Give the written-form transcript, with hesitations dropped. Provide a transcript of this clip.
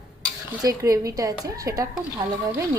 যে গ্রেভিটা আছে সেটা খুব ভালোভাবে।